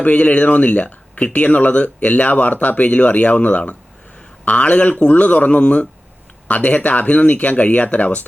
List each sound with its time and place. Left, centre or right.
0.0 s speech: left